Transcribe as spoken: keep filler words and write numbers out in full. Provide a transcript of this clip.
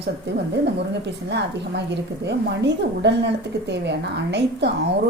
சத்து வந்து இந்த முருங்கை பிசினில் அதிகமாக இருக்குது. மனித உடல் நலத்துக்கு தேவையான அனைத்து ஆரோக்கிய.